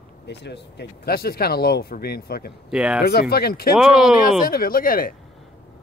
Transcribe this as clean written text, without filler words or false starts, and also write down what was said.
They said it was getting That's just kind of low for being fucking. Yeah. There's a fucking chemtrail on the ass end of it. Look at it.